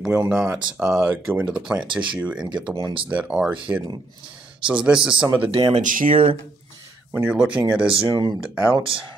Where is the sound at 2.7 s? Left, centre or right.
Right.